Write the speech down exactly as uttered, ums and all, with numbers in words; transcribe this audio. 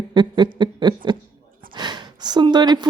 순돌이.